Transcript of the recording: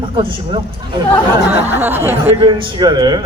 바꿔주시고요. 퇴근 시간을.